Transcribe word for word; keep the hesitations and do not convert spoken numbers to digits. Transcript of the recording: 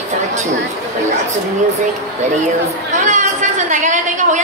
thirteen, with lots of music, videos. 好啦，相信大家咧都應該好欣。